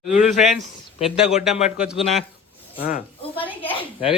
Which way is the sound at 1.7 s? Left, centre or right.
Centre.